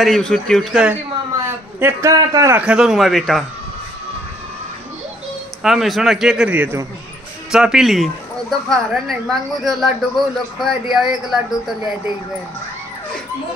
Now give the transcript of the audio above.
अरे सुत्ती उठ के एक कहाँ कहाँ रखा दोनों माँ बेटा। हाँ मैं सुना क्या कर रही है तू, चाय पी ली? वो दोपहर नहीं मांगू तो लाडू बहु लोग खुआ दिया, एक लाडू तो ले दे।